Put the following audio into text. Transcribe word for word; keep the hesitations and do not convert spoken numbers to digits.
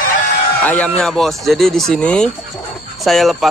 Ayamnya bos. Jadi di sini saya lepas.